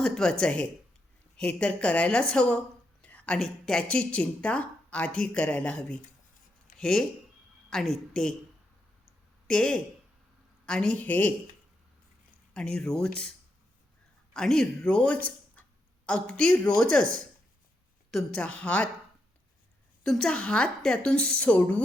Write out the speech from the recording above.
महत्त्वाचं आहे. हे तर करायलाच हवं आणि त्याची चिंता आधी करायला हवी. हे आणि ते, ते आणि हे, आणि रोज आणि रोज, अगदी रोजच तुमचा हात त्यातून सोडवू.